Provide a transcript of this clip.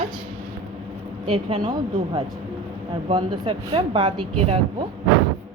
এখানেও দু ভাঁজ, আর বন্ধ সাইডটা বাঁ দিকে রাখবো।